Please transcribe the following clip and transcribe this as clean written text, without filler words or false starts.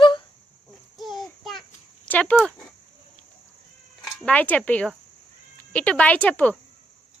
చెప్పు, బాయ్ చెప్పు. ఇగో ఇటు బాయ్ చెప్పు.